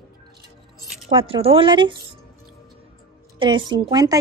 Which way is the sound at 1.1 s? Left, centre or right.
Right.